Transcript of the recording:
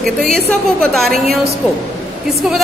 तो ये सब वो बता रही हैं उसको, किसको बता?